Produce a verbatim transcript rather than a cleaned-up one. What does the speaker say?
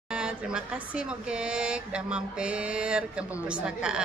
Terima kasih Mogek udah mampir ke perpustakaan.